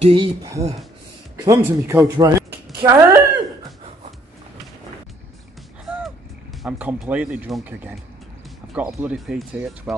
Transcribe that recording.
Deeper. Come to me, Coach Ryan. Karen? I'm completely drunk again. I've got a bloody PT at 12.